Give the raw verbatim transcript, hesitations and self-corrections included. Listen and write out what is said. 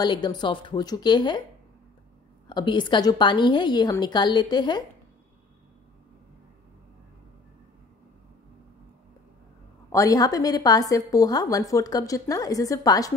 एकदम सॉफ्ट हो चुके हैं। अभी इसका जो पानी है ये हम निकाल लेते हैं। और यहाँ पे मेरे पास है पोहा one fourth cup जितना। इसे सिर्फ पाँच